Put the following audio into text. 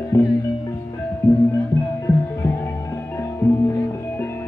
(no speech)